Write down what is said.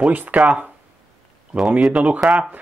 Poistka veľmi jednoduchá.